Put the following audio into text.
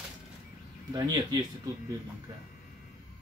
Да нет, есть и тут беленькая.